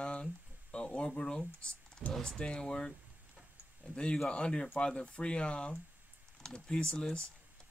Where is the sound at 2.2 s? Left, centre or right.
Centre.